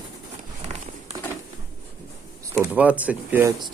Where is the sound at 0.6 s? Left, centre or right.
Right.